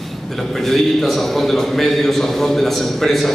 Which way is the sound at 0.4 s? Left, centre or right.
Centre.